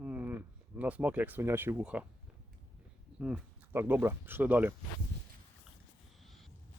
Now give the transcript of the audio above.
На смак як свинячі вуха. Так, добре, пішли далі.